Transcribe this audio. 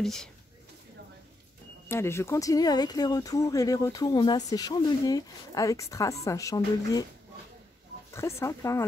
Allez, je continue avec les retours. Et les retours, on a ces chandeliers avec strass. Un chandelier très simple, hein.